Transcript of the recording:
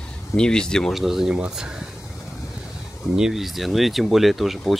Не везде можно заниматься. Не везде. Ну и тем более это уже получается.